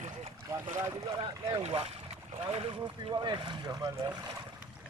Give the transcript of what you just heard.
Masalah juga nak lewat. Kalau tu kopi buat Maggi dah malam.